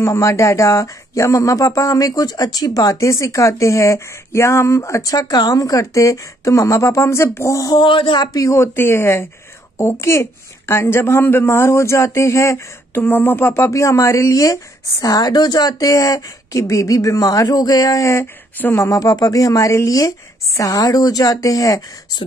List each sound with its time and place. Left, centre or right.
0.0 s speech: left
8.3 s speech: left
8.5 s a man's voice: left
12.9 s speech: left
13.7 s speech: left
15.0 s speech: left
18.8 s speech: left